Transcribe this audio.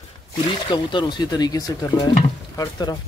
कुरीच कबूतर उसी तरीके से कर रहा है, हर तरफ।